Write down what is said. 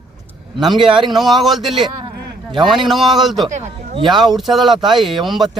ನಮಗೆ ಯಾರಿಗೆ ನೋವು ಆಗೋಲ್ತಿಲ್ಲಿ, ಯಾವನಿಗೆ ನೋವು ಆಗೋಲ್ತು. ಯಾವ ಹುಡ್ಸದಳ ತಾಯಿ 9.